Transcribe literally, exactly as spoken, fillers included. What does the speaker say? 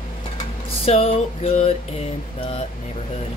So good in the neighborhood.